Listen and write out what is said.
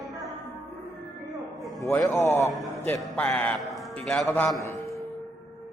หวยออก78อีกแล้วครับท่าน